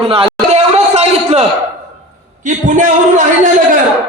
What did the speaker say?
आले. एवढंच सांगितलं की पुण्यावरून अहिल्यानगर.